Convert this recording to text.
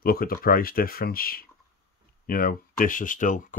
Look at the price difference. You know, this is still